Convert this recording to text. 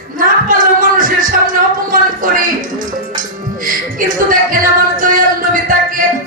না পারলেও মানুষের সামনে অপমান করি। কিন্তু দেখেন আমার দয়াল নবী তাকে।